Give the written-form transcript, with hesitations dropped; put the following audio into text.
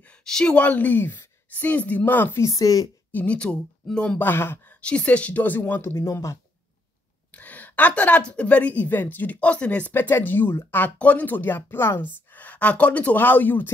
She wan leave since the man feel say he need to number her. She says she doesn't want to be numbered. After that very event, Judy Austin expected Yul, according to their plans, according to how Yul.